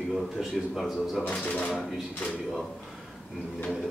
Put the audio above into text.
Też jest bardzo zaawansowana, jeśli chodzi o